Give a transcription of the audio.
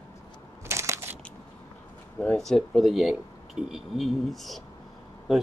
Nice hit for the Yankees.